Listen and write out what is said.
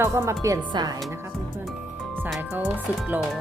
เราก็มาเปลี่ยนสายนะคะเพื่อนๆ สายเขาสึกหรอ